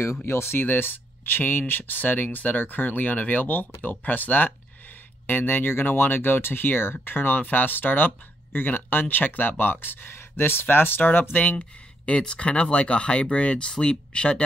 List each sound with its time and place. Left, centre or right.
0.2 s speech: left
11.3 s speech: left